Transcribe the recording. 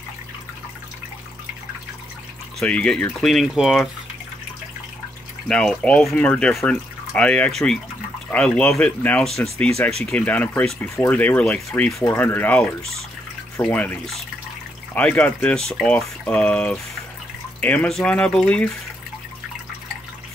So you get your cleaning cloth. Now, all of them are different. I love it now since these actually came down in price. Before, they were like $300-400 for one of these. I got this off of Amazon, I believe.